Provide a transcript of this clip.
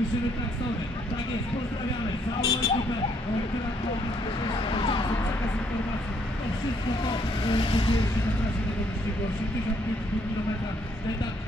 Słyszymy klaksony. Tak jest, pozdrawiamy całą ekipę, która dba o bezpieczeństwo, o czas, o przekaz informacji, o wszystko to, co dzieje się na trasie tego wyścigu. 85,5 km. Etap.